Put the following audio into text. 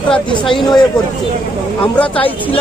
দিশাহীন হয়ে পড়ছে। আমরা চাইছিলাম।